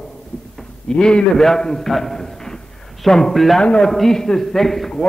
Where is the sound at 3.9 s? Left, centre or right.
Centre.